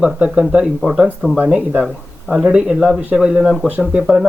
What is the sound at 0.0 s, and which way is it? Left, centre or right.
Speech, centre.